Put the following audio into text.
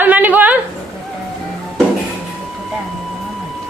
মানি বল।